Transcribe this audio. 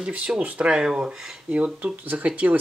Все устраивало. И вот тут захотелось.